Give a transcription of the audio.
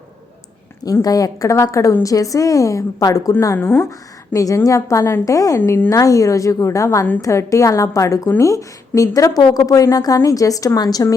ఇంకా ఎక్కడవక్కడ ఉంచేసి పడుకున్నాను. నిజం చెప్పాలంటే నిన్న ఈరోజు కూడా 1:30 అలా పడుకుని నిద్రపోకపోయినా కానీ జస్ట్ మంచం.